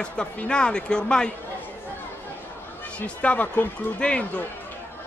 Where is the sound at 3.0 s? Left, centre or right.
Left.